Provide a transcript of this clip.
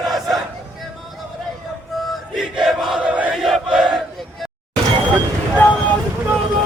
T K Madhavan Ayyappan.